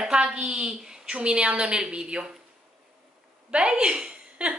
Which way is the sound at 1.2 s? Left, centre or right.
Right.